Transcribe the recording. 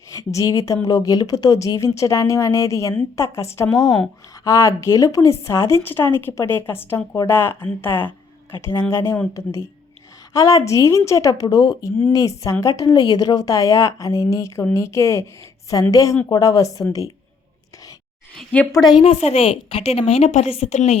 జీవితంలో గెలుపుతో జీవించడాన్ని అనేది ఎంత కష్టమో, ఆ గెలుపుని సాధించడానికి పడే కష్టం కూడా అంత కఠినంగానే ఉంటుంది. అలా జీవించేటప్పుడు ఇన్ని సంఘటనలు ఎదురవుతాయా అని నీకే సందేహం కూడా వస్తుంది. ఎప్పుడైనా సరే కఠినమైన పరిస్థితులను.